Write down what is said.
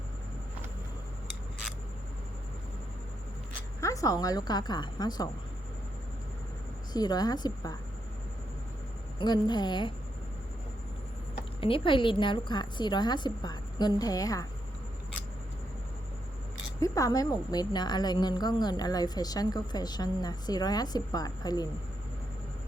52อ่ะลูกค้าค่ะ52 450 บาท เงินแท้ อันนี้ไพลินนะลูกค้า450 บาท เงินแท้ค่ะ พี่ปาไม่หมกเม็ดนะ อะไรเงินก็เงินอะไรแฟชั่นก็แฟชั่นนะ450 บาทไพลิน